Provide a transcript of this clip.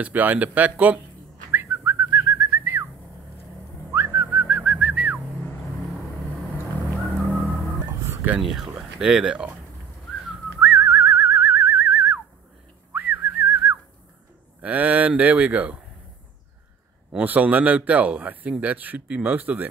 Is behind the pack, kom. Kan jy glo? There they are. And there we go. Ons sal nou tel. I think that should be most of them.